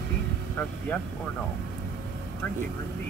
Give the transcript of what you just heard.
Press yes or no. Printing receipt.